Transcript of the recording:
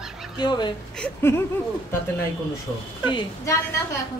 কি হবে? তাতে নাই কোনো শোক। কি জানি না তো এখন।